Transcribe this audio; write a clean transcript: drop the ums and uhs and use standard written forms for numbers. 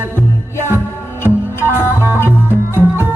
ยักษ์